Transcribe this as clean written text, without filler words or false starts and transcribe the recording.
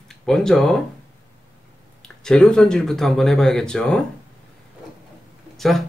먼저 재료 손질부터 한번 해봐야겠죠. 자,